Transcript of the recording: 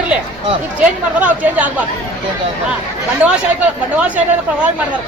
ಈಗ ಚೇಂಜ್ ಮಾಡಿದ್ರೆ ಅವು ಚೇಂಜ್ ಆಗ್ಬಾರ್ದು. ಬಂಡವಾಳಶಾಹಿಗಳ ಪ್ರಭಾವ ಮಾಡ್ಬಾರ್ದು.